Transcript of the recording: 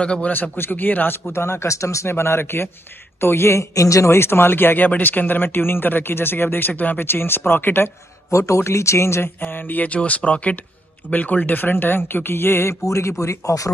का पूरा सब कुछ, क्योंकि ये राजपूताना कस्टम्स ने बना रखी है। तो ये इंजन वही इस्तेमाल किया गया, बट इसके अंदर में ट्यूनिंग कर रखी है। जैसे कि आप देख सकते हो यहाँ पे चेन स्प्रॉकेट है वो टोटली चेंज है। एंड ये जो स्प्रॉकेट बिल्कुल डिफरेंट है, क्योंकि ये पूरी की पूरी ऑफ।